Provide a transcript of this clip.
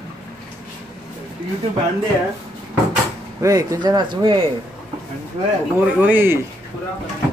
YouTube ande ya. Weh, kencana sunge. Uri, uri.